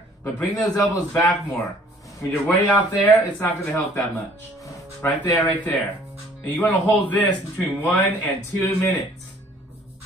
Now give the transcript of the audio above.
But bring those elbows back more. When you're way out there, it's not gonna help that much. Right there, right there. And you wanna hold this between 1 and 2 minutes.